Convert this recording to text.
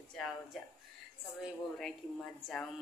जाओ जाओ। सब लोग बोल रहे हैं कि मत जाओ।